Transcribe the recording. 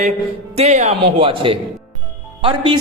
તે આ મહુવા છે. અરબી.